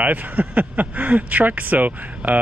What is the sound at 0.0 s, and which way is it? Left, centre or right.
Speech, right.